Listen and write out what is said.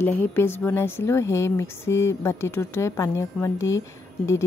বিলাহী পেষ্ট বনাইছিলোঁ, সেই মিক্সি বাতিটোতে পানী অকণমান দি।